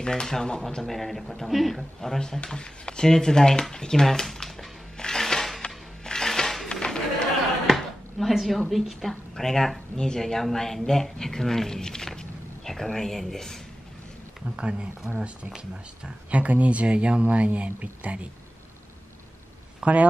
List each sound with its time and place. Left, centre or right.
0.0 s speech: centre
4.9 s a sound: centre
7.6 s a sound: centre
9.4 s speech: centre
14.6 s speech: centre
19.8 s speech: right